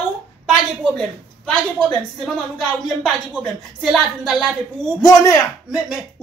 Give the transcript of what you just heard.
Pa gen pwoblèm. Pa gen pwoblèm. Si se manman lougawou m ye, m pa gen pwoblèm. Se lave m t al lave pou ou. Monnen an! Men, men.